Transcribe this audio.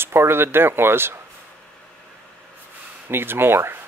Part of the dent was. Needs more.